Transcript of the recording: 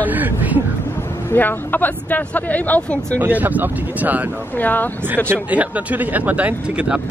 Ja, aber das hat ja eben auch funktioniert. Und ich hab's auch digital noch. Ja, es wird schon Ich hab natürlich erstmal dein Ticket.